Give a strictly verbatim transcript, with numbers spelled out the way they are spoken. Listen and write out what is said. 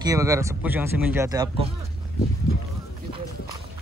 ये वगैरह सब कुछ यहाँ से मिल जाता है आपको।